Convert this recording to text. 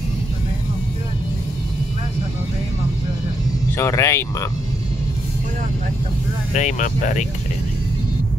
Reiman pyöräri. Mä sanon Reiman pyöräri. Se on Reiman. Pojat laittaa pyöräri. Reiman Berggren.